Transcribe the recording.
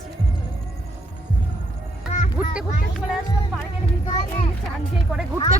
ঘুরতে ঘুরতে চলে আসলাম পার্কের ভিতরে। এই চান করে ঘুরতে।